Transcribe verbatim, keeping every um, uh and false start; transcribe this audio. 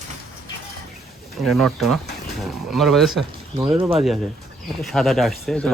এটা নটটা না? নরে বাজেছে? নরেরও বাজি আছে, সাদাটা আসছে।